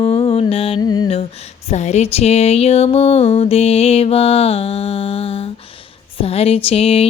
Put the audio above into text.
నన్ను సరిచేయుము దేవా, సరిచేయు.